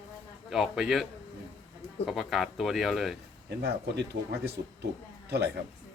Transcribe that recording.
ออกไปเยอะ ก็ประกาศตัวเดียวเลย เห็นว่าคนที่ถูกมากที่สุดถูกเท่าไหร่ครับ